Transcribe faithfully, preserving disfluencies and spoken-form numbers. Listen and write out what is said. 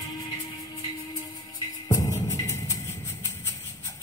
(no speech)